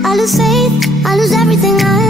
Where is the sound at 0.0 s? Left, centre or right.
Centre.